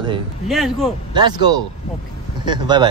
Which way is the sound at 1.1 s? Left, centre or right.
Centre.